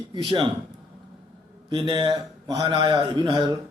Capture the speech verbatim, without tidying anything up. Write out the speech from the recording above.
വിഷയം പിന്നെ മഹാനായ ഇബ്നു ഹജർ.